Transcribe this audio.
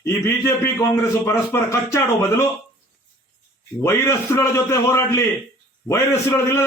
ಈ ಬಿಜೆಪಿ ಕಾಂಗ್ರೆಸ್ ಪರಸ್ಪರ ಕಚ್ಚಾಡೋ ಬದಲು ವೈರಸ್ಗಳ ಜೊತೆ ಹೋರಾಡ್ಲಿ. ವೈರಸ್ಗಳಿಲ್ಲ.